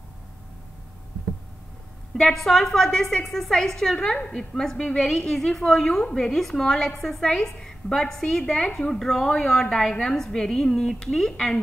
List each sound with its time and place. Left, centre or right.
2.1 s a woman's voice: centre